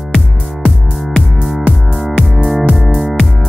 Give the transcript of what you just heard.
(no speech)